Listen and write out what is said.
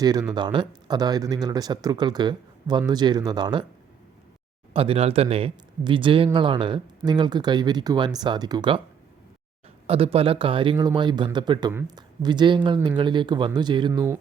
ചേരുന്നതാണ്. അതായത് നിങ്ങളുടെ ശത്രുക്കൾക്ക് വന്നു ചേരുന്നതാണ്. അതിനാൽ തന്നെ വിജയങ്ങളാണ് നിങ്ങൾക്ക് കൈവരിക്കുവാൻ സാധിക്കുക. അത് പല കാര്യങ്ങളുമായി ബന്ധപ്പെട്ടും വിജയങ്ങൾ നിങ്ങളിലേക്ക് വന്നു ചേരുന്നു.